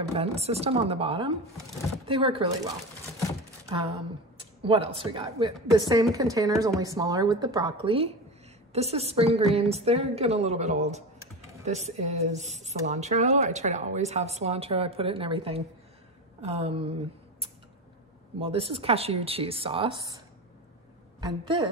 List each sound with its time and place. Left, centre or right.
0.0 s speech: centre
4.6 s speech: centre
18.4 s speech: centre
21.2 s speech: centre